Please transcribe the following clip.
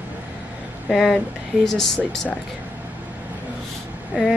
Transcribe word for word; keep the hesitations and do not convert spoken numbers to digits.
And here's a sleep sack. And